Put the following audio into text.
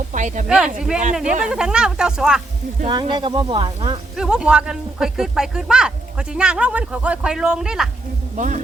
ไปทำ เออสิแม่นเนี่ยมันทางหน้าเจ้าสัว ฟังได้ก็บ่บอกเนาะ คือบ่บอกกันค่อยขึ้นไปขึ้นมาข่อยสิย่างลงมันค่อยๆลงได้ล่ะ บ่